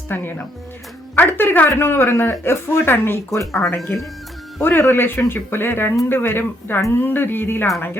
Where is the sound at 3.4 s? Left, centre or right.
Centre.